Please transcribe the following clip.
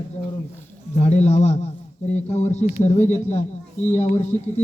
राज्यावरून झाडे लावा, तर एका वर्षी सर्वे घेतला की यावर्षी किती.